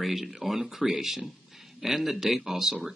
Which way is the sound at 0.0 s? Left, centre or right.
Centre.